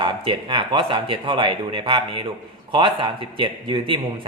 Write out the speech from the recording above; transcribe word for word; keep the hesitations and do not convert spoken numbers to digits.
สามสิบเจ็ดอ่ะ cos สามสิบเจ็ด เท่าไหร่ดูในภาพนี้ลูก cos สามสิบเจ็ด ยืนที่มุม